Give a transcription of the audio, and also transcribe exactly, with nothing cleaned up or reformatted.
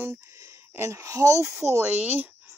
And hopefully